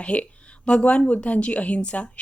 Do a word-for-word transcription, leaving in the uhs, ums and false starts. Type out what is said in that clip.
आहे. भगवान बुद्धांची अहिंसा.